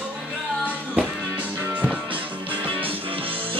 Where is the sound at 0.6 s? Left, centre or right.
Right.